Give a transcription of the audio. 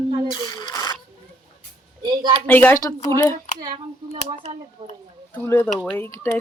এই গাছটা তুলে এখন তুলে বসালে ধরে যাবে। তুলে দেবো এইটা।